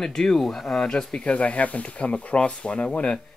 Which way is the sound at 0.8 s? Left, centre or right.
Centre.